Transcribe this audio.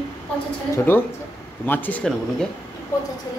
ছোটু, তুই মারছিস কেন বুনুকে? পচা ছেলে।